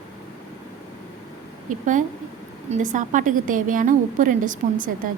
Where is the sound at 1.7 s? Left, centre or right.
Right.